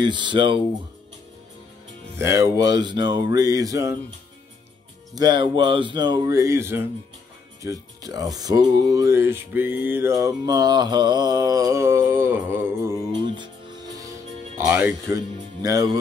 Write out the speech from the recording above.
So there was no reason, there was no reason, just a foolish beat of my heart. I could never.